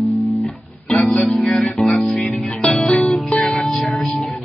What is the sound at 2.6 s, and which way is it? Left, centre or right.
Music, left.